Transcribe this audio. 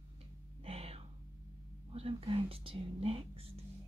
Now, what I'm going to do next